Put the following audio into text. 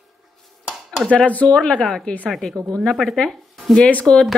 और ज़रा ज़ोर लगा के इस आटे को गूंदना पड़ता है। ये इसको